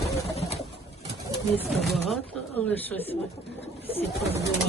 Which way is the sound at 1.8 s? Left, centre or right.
Centre.